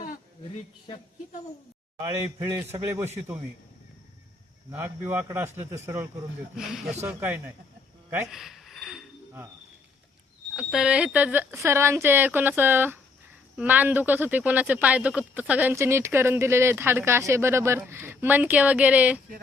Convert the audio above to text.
रिक्षा काळे फिळे सगळे बसितो मी. नाक बी वाकडं असलं तर सरळ करून देतो, तसं काय नाही काय. हा. तर इथं सर्वांचे कोणाचं मान दुखत होते, कोणाचे पाय दुखत होते, सगळ्यांचे नीट करून दिलेले आहेत हाडकं असे बरोबर, मणके वगैरे.